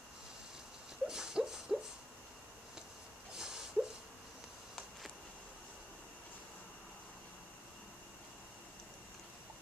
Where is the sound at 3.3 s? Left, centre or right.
Centre.